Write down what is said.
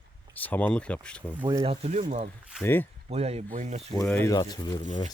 Samanlık yapmıştık onu. Boyayı hatırlıyor musun abi? Neyi? Boyayı, boyun nasıl? Boyayı da hatırlıyorum, evet.